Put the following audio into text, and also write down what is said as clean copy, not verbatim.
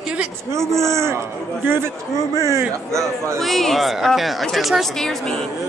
Give it to me. Give it to me. Please. All right, I can't Mr. Church scares me.